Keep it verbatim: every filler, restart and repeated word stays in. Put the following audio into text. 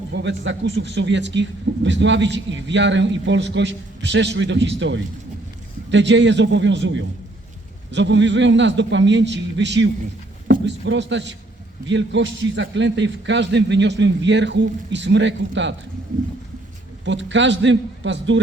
Wobec zakusów sowieckich, by zdławić ich wiarę i polskość, przeszły do historii. Te dzieje zobowiązują. Zobowiązują nas do pamięci i wysiłków, by sprostać wielkości zaklętej w każdym wyniosłym wierchu i smreku Tatr. Pod każdym pazurem.